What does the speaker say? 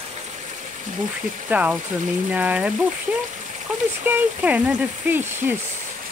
Boefje taalt er niet naar, hè Boefje? Kom eens kijken naar de visjes.